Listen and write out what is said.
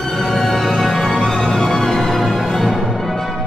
(no speech)